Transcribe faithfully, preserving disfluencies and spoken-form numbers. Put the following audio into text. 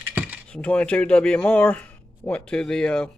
Some twenty-two W M R. Went to the uh,